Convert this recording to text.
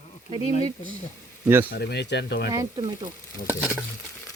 Hari mirch. Yes. Hari mirch and tomato. And tomato. Okay.